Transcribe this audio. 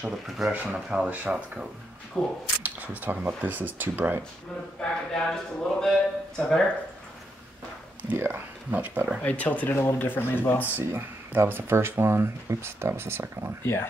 Show the progression of how the shots go. Cool. So he's talking about this is too bright. I'm going to back it down just a little bit. Is that better? Yeah, much better. I tilted it a little differently as well. Let's see. That was the first one. Oops, that was the second one. Yeah.